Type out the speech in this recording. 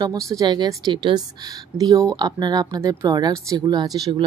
সমস্ত জায়গায় স্টেটাস দিয়েও আপনারা আপনাদের প্রোডাক্টস যেগুলো আছে সেগুলো।